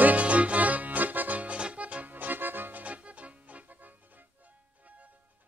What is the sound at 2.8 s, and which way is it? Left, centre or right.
Music, right.